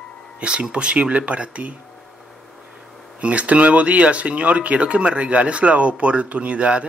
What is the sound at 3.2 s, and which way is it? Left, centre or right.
Speech, right.